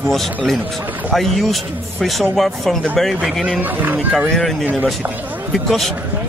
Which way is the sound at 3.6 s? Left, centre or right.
Right.